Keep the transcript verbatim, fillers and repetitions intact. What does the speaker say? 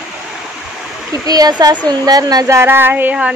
किती असा सुंदर नजारा आहे हा.